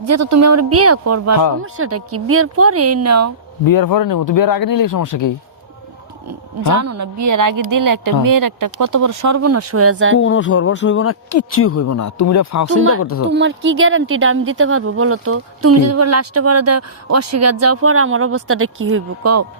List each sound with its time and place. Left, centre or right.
0.1 s speech: right
3.7 s speech: left
6.7 s speech: right
10.2 s speech: left
13.3 s speech: right